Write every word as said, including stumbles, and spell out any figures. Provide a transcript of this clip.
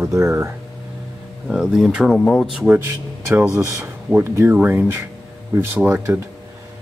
There. Uh, the internal mode switch tells us what gear range we've selected.